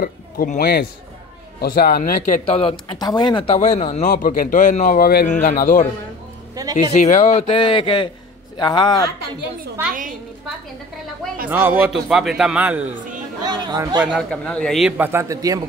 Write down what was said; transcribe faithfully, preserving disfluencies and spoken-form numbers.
Como es. O sea, no es que todo, está bueno, está bueno. No, porque entonces no va a haber un ganador. Y si veo a ustedes que, ajá. Ah, también mi papi, mi papi, anda trae la abuela. No, vos, tu papi está mal. Sí. No puede andar caminando. Y ahí bastante tiempo.